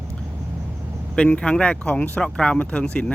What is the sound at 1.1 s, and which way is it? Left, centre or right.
Speech, centre.